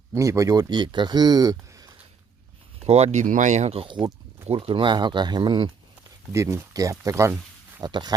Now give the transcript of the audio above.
มีประโยชน์อีกก็คือ เพราะว่าดินใหม่เฮาก็ขุดขึ้นมา เฮาก็ให้มันดินแกบซะก่อน เอาตะไคร้